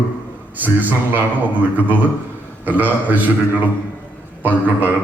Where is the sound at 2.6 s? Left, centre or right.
Right.